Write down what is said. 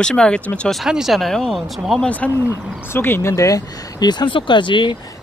보시면 알겠지만 저 산이잖아요. 좀 험한 산 속에 있는데 이 산 속까지.